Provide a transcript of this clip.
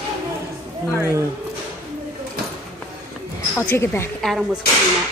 All right. I'll take it back. Adam was holding that.